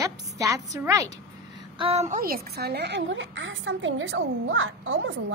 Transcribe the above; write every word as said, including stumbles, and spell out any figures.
Yep, that's right. Um, oh yes, Ksana, I'm gonna ask something. There's a lot, almost a lot.